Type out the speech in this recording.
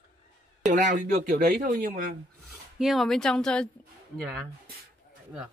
Kiểu nào thì được kiểu đấy thôi nhưng mà nghiêng vào bên trong cho nhà. Được.